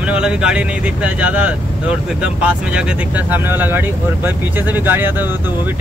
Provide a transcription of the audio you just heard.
सामने वाला भी गाड़ी नहीं दिखता है ज़्यादा, और एकदम पास में जाके दिखता है सामने वाला गाड़ी, और भाई पीछे से भी गाड़ी आता है तो वो भी।